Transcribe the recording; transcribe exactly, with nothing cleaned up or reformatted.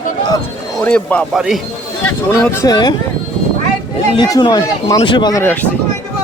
ওরে বাবারে, মনে হচ্ছে লিচু নয়, মানুষের বাজারে আসছি।